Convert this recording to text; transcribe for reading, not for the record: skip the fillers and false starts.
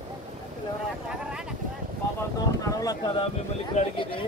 పాపం దూరం నడవలేక కదా మిమ్మల్ని ఇక్కడ అడిగింది.